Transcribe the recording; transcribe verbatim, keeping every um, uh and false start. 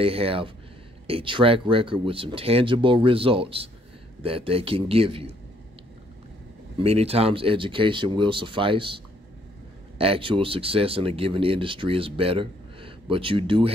They have a track record with some tangible results that they can give you. Many times education will suffice. Actual success in a given industry is better, but you do